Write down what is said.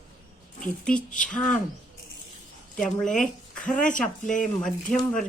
किती छान. त्यामुळे खरंच आपले मध्यमवर्गीय.